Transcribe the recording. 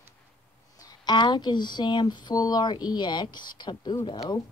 Alakazam Full Art EX Kabuto.